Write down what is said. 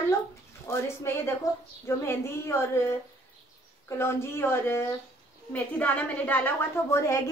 लो। और इसमें ये देखो जो मेहंदी और कलौंजी और मेथी दाना मैंने डाला हुआ था वो रह गया।